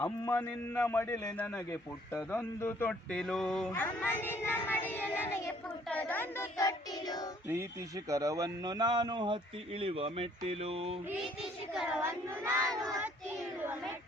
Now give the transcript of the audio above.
ಅಮ್ಮ ನಿನ್ನ ಮಡಿಲೆ ನನಗೆ ಪುಟ್ಟದೊಂದು ತೊಟ್ಟಿಲು. ಅಮ್ಮ ನಿನ್ನ ಮಡಿಲು ನನಗೆ ಪುಟ್ಟದೊಂದು ತೊಟ್ಟಿಲು. ಪ್ರೀತಿ ಶಿಖರವನ್ನು ನಾನು ಹತ್ತಿ ಇಳಿಯುವ ಮೆಟ್ಟಿಲು. ಪ್ರೀತಿ ಶಿಖರವನ್ನು ನಾನು ಹತ್ತಿ ಇಳುವ.